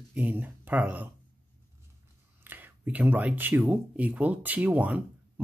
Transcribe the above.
In parallel. We can write Q equal T1.